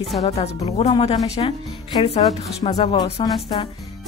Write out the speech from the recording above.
سالاد از بلغور آماده می‌شه. خیلی سالاد خوشمزه و آسان است.